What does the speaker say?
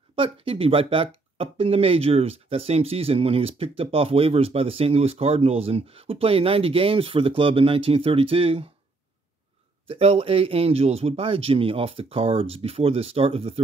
But he'd be right back up in the majors that same season when he was picked up off waivers by the St. Louis Cardinals and would play 90 games for the club in 1932. The LA Angels would buy Jimmy off the Cards before the start of the